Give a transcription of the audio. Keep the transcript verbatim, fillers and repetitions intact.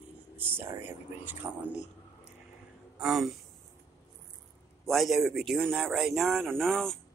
Sorry, everybody's calling me. Um, why they would be doing that right now, I don't know.